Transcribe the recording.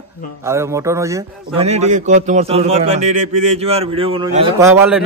ଆଉ ମଟନ ଅଛେ। ମାନେ ଟିକେ କହ ତୁମର। ସମସ୍ତେ ଟିକେ ପିଇ ଦେଇଛୁ ଆର୍ ଭିଡିଓ ବନଉଛୁ। କହବାର୍ ଲାଗି।